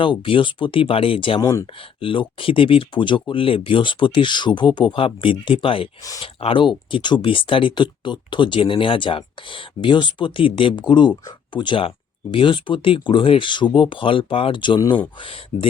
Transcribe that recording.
বৃহস্পতিবারে যেমন লক্ষ্মী দেবীর পুজো করলে বৃহস্পতির শুভ প্রভাব বৃদ্ধি পায়, আরও কিছু বিস্তারিত তথ্য জেনে নেওয়া যাক। বৃহস্পতি দেবগুরু পূজা। বৃহস্পতি গ্রহের শুভ ফল পাওয়ার জন্য।